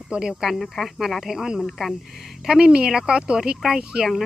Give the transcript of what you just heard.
ตัวเดียวกันนะคะ มาลาไทออนเหมือนกัน ถ้าไม่มีแล้วก็เอาตัวที่ใกล้เคียงนะ